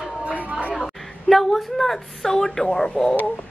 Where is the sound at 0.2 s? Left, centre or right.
Right.